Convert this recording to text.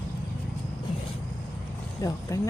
ดอกตั้ง